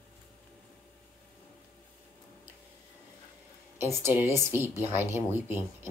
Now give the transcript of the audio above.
And stood at his feet behind him weeping.